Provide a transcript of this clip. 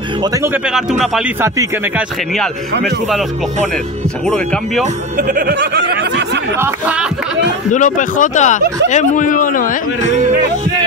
O tengo que pegarte una paliza a ti, que me caes genial. Me suda los cojones. ¿Seguro que cambio? Duro PJ, es muy bueno, ¿eh?